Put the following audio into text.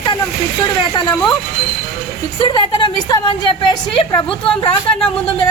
Fixed వేతనం ఇస్తామని చెప్పేసి ప్రభుత్వం రాకన్నా ముందు మీరు.